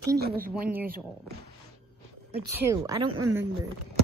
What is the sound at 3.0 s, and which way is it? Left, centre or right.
Speech, right.